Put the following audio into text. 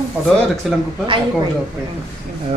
Odo ríksulangkupé, ako odo.